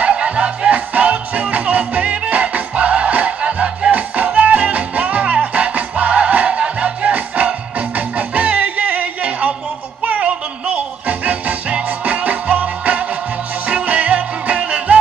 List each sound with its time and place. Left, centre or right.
0.0 s music: right